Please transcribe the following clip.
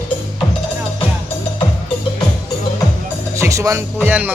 6'1 po yan mga.